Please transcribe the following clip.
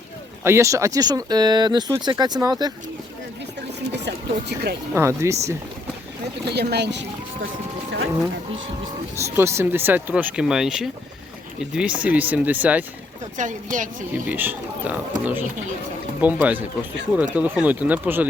А є ще, а ті, що несуться, яка ціна отих? 280, то ці крайні. Ага, 200. Тут є менші 170, а більші 280. 170 трошки менші. І 280 То це яйця і більше. Так, вони вже Їхні яйця. бомбезні просто кури. Телефонуйте, не пожалієте.